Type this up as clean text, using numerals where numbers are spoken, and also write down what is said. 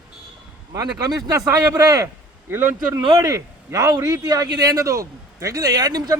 ಮಾನ್ಯ ಕಮಿಷನರ್ ಸಾಹೇಬ್ರೆ, ಇಲ್ಲೊಂಚೂರು ನೋಡಿ ಯಾವ ರೀತಿ ಆಗಿದೆ ಅನ್ನೋದು. ತೆಗೆದ 2 ನಿಮಿಷ.